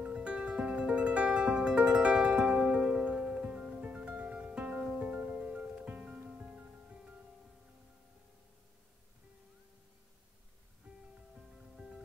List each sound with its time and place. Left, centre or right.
0.0 s music: right
5.4 s music: centre
11.7 s music: centre